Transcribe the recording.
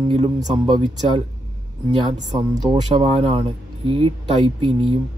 സംഭവിച്ചാൽ ഞാൻ സന്തോഷവാനാണ്. ഈ ടൈപ്പ് ഇനിയും.